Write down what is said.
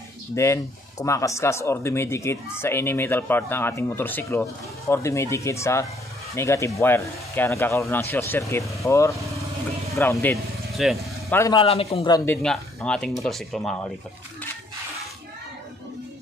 Then kumakaskas or dumidikit sa any metal part ng ating motorsiklo or dumidikit sa negative wire. Kaya nagkakaroon ng short circuit or grounded. So yun, para malalaman kung grounded nga ang ating motorsiklo mga kalikot.